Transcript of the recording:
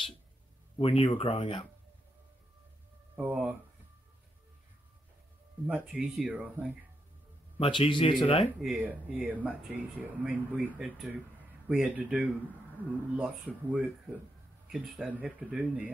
When you were growing up? Oh, much easier, I think. Much easier today? Yeah, much easier. I mean, we had to do lots of work that kids don't have to do now.